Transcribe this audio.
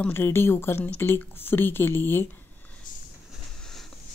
हम रेडी होकर निकले कुफरी के लिए।